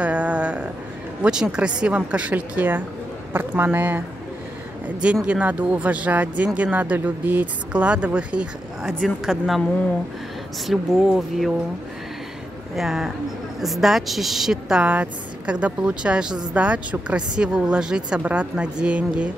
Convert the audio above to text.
В очень красивом кошельке, портмоне. Деньги надо уважать, деньги надо любить, складывать их один к одному, с любовью. Сдачи считать. Когда получаешь сдачу, красиво уложить обратно деньги.